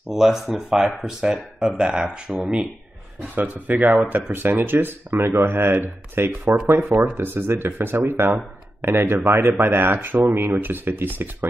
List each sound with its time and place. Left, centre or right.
0.1 s speech: centre
3.2 s speech: right